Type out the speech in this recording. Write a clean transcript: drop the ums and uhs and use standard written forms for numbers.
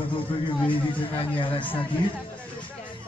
Jövő évig, hogy mennyien lesznek itt.